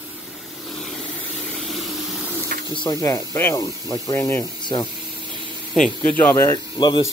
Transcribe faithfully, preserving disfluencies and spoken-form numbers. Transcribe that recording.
Just like that. Bam! Like brand new. So, hey, good job, Eric. Love this.